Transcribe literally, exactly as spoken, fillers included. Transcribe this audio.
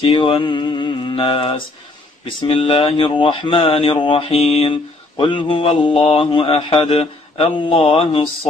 والناس. بسم الله الرحمن الرحيم. قل هو الله أحد، الله الصمد.